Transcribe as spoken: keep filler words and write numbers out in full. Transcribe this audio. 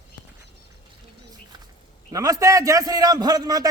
నమస్తే, జై శ్రీరామ్, భారత్ మాత.